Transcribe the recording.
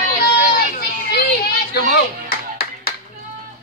Let's go, Mo.